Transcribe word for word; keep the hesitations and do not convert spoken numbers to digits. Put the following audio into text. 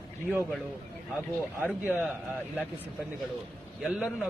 ಇಒಗಳು ಹಾಗೂ ಆರೋಗ್ಯ ಆ, ಇಲಾಖೆ ಸಿಬ್ಬಂದಿಗಳು ಎಲ್ಲರೂ ನಾವು.